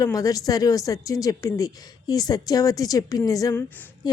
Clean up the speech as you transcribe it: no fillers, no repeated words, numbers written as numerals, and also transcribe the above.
మొదటిసారి ఓ సత్యం చెప్పింది. ఈ సత్యవతి చెప్పిన నిజం.